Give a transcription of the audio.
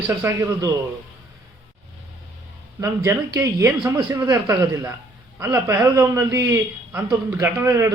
Officers ಆಗಿರೋದು. ನಮ್ಮ ಜನಕ್ಕೆ ಏನು ಸಮಸ್ಯೆ ಅನ್ನೋದೇ ಅರ್ಥ ಆಗೋದಿಲ್ಲ. ಅಲ್ಲ, ಪಹಲ್ಗಾಮ್ನಲ್ಲಿ ಅಂಥದ್ದೊಂದು ಘಟನೆ.